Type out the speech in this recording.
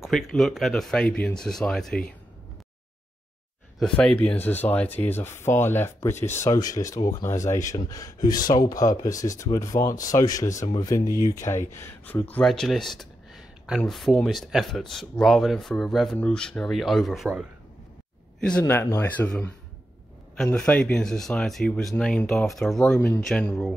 Quick look at the Fabian Society. The Fabian Society is a far-left British socialist organisation whose sole purpose is to advance socialism within the UK through gradualist and reformist efforts rather than through a revolutionary overthrow. Isn't that nice of them? And the Fabian Society was named after a Roman general.